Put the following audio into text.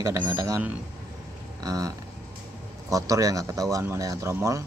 Kadang-kadang kan kotor ya, nggak ketahuan mana yang tromol.